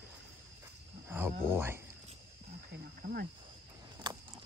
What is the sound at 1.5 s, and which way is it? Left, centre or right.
Speech, centre.